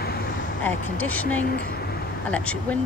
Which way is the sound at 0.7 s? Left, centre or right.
Centre.